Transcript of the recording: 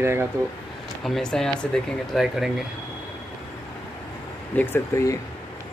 रहेगा, तो हमेशा यहाँ से देखेंगे, ट्राई करेंगे। देख सकते हो ये।